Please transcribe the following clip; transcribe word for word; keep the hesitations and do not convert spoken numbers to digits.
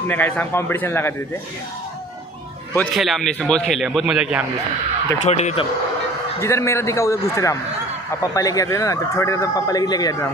में गाइस हम कंपटीशन लगाते थे। बहुत खेले हमने इसमें, बहुत खेले, बहुत मज़ा किया हमने इसमें। जब छोटे थे तब जिधर मेरा दिखा उधर घुसते थे हम। अब पापा लेके जाते थे ना, जब छोटे थे तब पापा लेके लेके जाते थे।